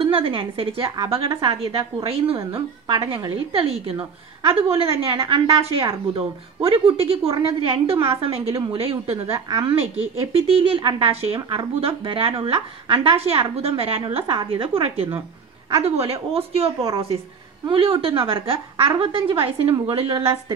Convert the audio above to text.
കൂടുന്നതിനനുസരിച്ച് അപകട സാധ്യത കുറയുന്നുവെന്നും പഠനങ്ങളിൽ തെളിയിക്കുന്നു. അതുപോലെ തന്നെയാണ് അണ്ഡാശയ അർബുദവും. ഒരു കുട്ടിക്ക് കുറഞ്ഞത് 2 മാസമെങ്കിലും മുലയൂട്ടുന്നത് അമ്മയ്ക്ക് എപ്പിത്തീലിയൽ അണ്ഡാശയ അർബുദം വരാനുള്ള സാധ്യത കുറയ്ക്കുന്നു. അതുപോലെ ഓസ്റ്റിയോപോറോസിസ്. മുലയൂട്ടുന്നവർക്ക് 65 വയസ്സിന് മുകളിലുള്ള